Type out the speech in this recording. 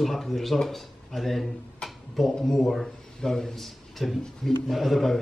Happy with the results, I then bought more Bowens to meet my other Bowens.